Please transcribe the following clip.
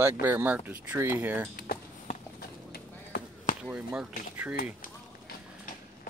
Black Bear marked his tree here. That's where he marked his tree.